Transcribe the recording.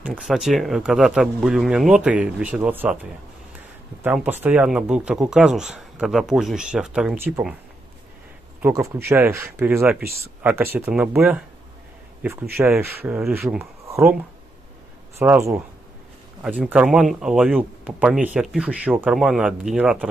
Кстати, когда-то были у меня ноты 220-е, там постоянно был такой казус, когда пользуешься вторым типом, только включаешь перезапись А кассеты на Б и включаешь режим хром, сразу один карман ловил помехи от пишущего кармана, от генератора.